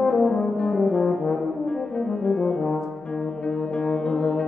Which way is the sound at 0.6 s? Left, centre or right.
Left.